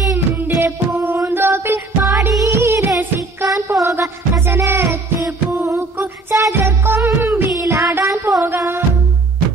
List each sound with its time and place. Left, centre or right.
0.1 s music: right
7.2 s child singing: right
7.5 s music: right